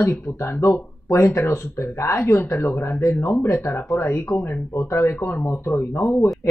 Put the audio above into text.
Disputando pues entre los super gallos, entre los grandes nombres, estará por ahí otra vez con el monstruo Inoue.